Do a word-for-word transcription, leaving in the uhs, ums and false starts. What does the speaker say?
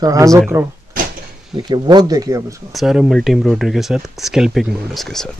Hand work देखिए, work देखिए आप इसका, सारे मल्टी एम्ब्रॉयडरी के साथ, स्कैल्पिंग बॉर्डर्स के साथ।